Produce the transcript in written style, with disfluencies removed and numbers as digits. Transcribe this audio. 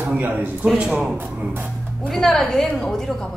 한 게 아니지. 그렇죠. 우리나라 여행은 어디로 가보셨어요?